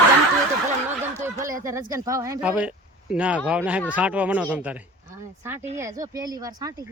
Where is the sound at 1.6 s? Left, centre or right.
Centre.